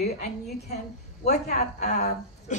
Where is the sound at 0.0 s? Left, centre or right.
Left.